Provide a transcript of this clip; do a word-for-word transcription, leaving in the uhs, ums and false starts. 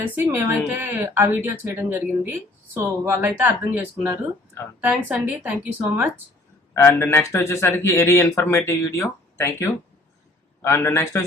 మేమైతే ఆ వీడియో చేయడం జరిగింది. సో వాళ్ళైతే అర్థం చేసుకున్నారు. అవును. Thanks అండి, thank you so much. And next వచ్చేసరికి very informative video, thank you. And next.